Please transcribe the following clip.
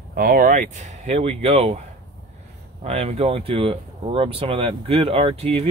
All right, here we go. I am going to rub some of that good RTV.